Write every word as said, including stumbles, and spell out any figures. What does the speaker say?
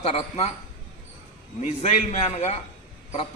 Ratna, missile మ్యాన్గా ప్రప.